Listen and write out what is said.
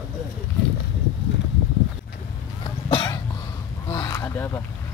Ada apa?